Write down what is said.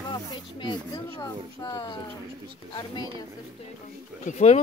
В Ечмиадзин, в Армения също има. Какво има?